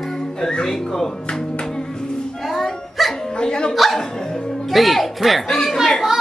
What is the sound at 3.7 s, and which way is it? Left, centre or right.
Speech, centre.